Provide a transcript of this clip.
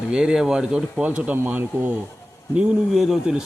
వేరే వాడితోటి పోల్చటం మానుకో, నీవు నువ్వేదో తెలుసు.